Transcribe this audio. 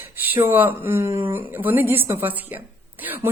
Що вони дійсно у вас є.